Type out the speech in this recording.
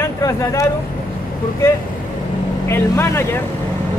Han trasladado porque el manager.